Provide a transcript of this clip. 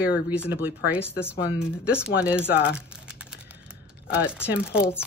Very reasonably priced. This one is Tim Holtz.